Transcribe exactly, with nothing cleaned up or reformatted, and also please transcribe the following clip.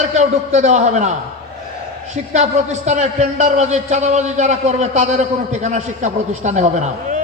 কেউ ঢুকতে দেওয়া হবে না। শিক্ষা প্রতিষ্ঠানে টেন্ডারবাজি, চাঁদাবাজি যারা করবে তাদেরও কোনো ঠিকানা শিক্ষা প্রতিষ্ঠানে হবে না।